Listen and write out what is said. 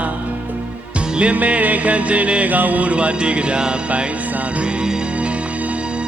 လင်းမဲတဲ့ခံကျင်းတွေကဝိုးတော်တီးကြပြပိုင်းစားတွေ။